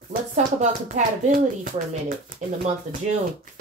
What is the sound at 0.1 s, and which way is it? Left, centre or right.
Speech, right.